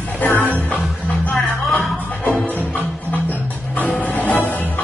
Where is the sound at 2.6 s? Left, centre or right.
Left.